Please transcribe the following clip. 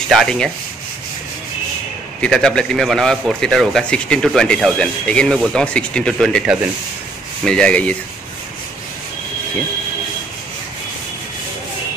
Starting है। तीता लकड़ी में बना हुआ 4 सीटर होगा 16,000 to 20,000। Again मैं बोलता हूँ 16,000 to 20,000 मिल जाएगा ये।